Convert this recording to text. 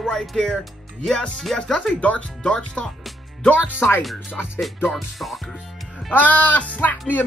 Right there. Yes, yes, that's a Darksiders. I said Dark Stalkers. Ah, slap me a